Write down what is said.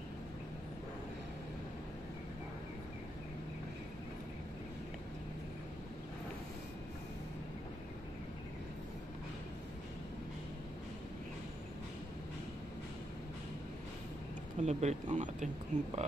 Calibrate lang natin kung